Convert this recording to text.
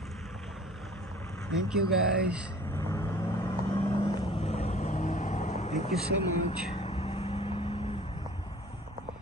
Thank you guys. Thank you so much.